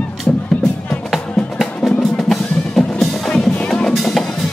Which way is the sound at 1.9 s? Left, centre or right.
Centre.